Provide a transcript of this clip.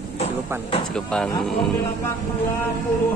Cilupan. Cilupan.